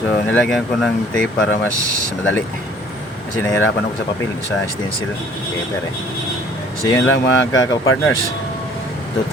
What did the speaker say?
So nilagyan ko ng tape para mas madali. Kasi nahirapan ako sa papel, sa stencil paper eh. So yun lang mga ka-partners.